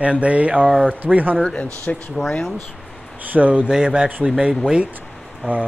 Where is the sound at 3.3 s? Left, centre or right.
Right.